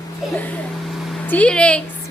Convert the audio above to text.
T-Rex.